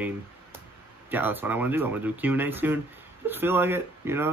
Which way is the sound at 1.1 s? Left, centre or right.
Centre.